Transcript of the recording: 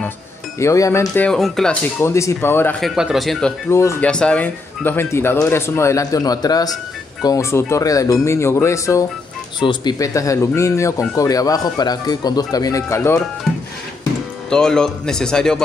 Y obviamente un clásico, un disipador AG400 Plus, ya saben, dos ventiladores, uno adelante, uno atrás, con su torre de aluminio grueso, sus pipetas de aluminio con cobre abajo para que conduzca bien el calor. Todo lo necesario.